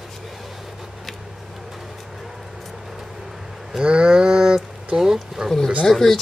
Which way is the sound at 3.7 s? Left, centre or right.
Right.